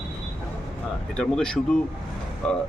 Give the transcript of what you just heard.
হ্যাঁ, এটার মধ্যে শুধু